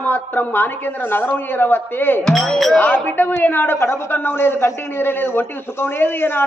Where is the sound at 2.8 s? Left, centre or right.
Left.